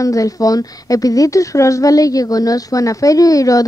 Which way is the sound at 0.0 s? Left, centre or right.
Left.